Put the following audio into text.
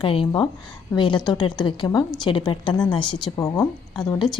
കഴിയുമ്പോൾ വെയിലത്തോട്ടെടുത്ത് വെക്കുമ്പം ചെടി പെട്ടെന്ന് നശിച്ചു പോകും. അതുകൊണ്ട്.